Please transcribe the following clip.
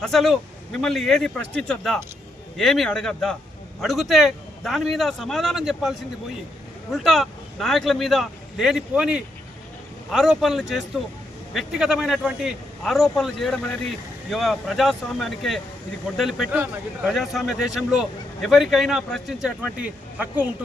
అసలు మిమ్మల్ని ఏది ప్రశ్నించొద్దా, ఏమి అడగద్దా? అడిగితే దాని మీద సమాధానం చెప్పాల్సింది పోయి ఉల్టా నాయకుల మీద లేనిపోని ఆరోపణలు చేస్తూ వ్యక్తిగతమైనటువంటి ఆరోపణలు చేయడం అనేది ప్రజాస్వామ్యానికే ఇది గొడ్డలి పెట్టు. ప్రజాస్వామ్య దేశంలో ఎవరికైనా ప్రశ్నించేటువంటి హక్కు ఉంటుంది.